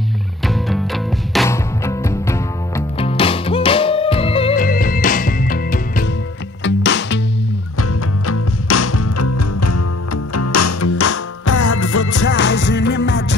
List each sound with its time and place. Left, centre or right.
0.5 s music: centre; by 7.2 s left
8.3 s music: left
12.3 s music: left